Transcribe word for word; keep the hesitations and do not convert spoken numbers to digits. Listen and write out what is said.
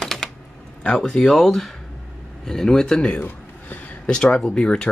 Out with the old and in with the new. This drive will be returned.